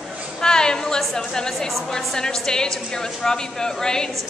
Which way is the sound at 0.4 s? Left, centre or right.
Centre.